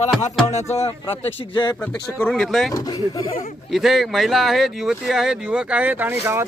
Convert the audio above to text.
मला हात लावण्याचं प्रात्यक्षिक जे आहे प्रत्यक्ष करून घेतलंय. इथे महिला आहेत, युवती आहेत, युवक आहेत आणि गावात.